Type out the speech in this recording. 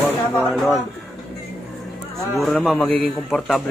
Luwag. Siguro naman magiging komportable.